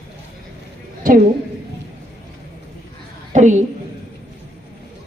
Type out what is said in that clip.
2, 3.